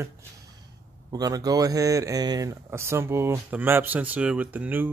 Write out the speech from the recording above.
We're gonna go ahead and assemble the map sensor with the new